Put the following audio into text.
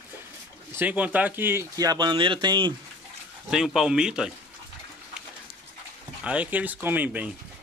Sem contar que a bananeira tem um palmito aí. Aí é que eles comem bem.